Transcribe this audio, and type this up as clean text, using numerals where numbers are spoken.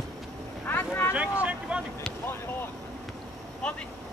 Senki, senki, van!